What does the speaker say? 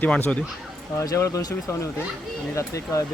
किती माणसं होती? जवळ 220 पाहुणे होते आणि रात्री एक.